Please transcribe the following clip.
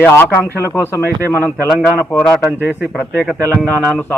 ఏ ఆకాంక్షల కోసమైతే మనం తెలంగాణ పోరాటం చేసి ప్రత్యేక తెలంగాణను